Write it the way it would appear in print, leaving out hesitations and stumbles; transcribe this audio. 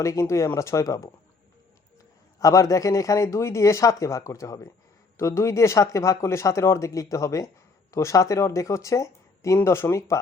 কিন্তু আমরা 6 পাবো। আবার দেখেন এখানে 2 দিয়ে 7কে ভাগ করতে হবে। তো 2 দিয়ে 7কে ভাগ করলে 7-এর অর্ধেক লিখতে হবে। তো 7-এর অর্ধেক হচ্ছে 3.5।